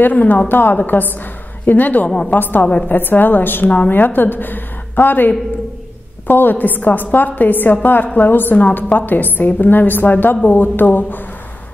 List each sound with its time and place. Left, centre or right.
0.0 s a woman's voice: left
2.0 s a woman's voice: centre
2.3 s a woman's voice: left